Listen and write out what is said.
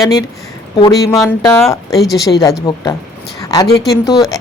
বিরিয়ানির পরিমাণটা, এই যে সেই রাজভোগটা, আগে কিন্তু।